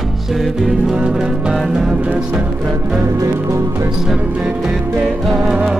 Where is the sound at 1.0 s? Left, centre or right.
Right.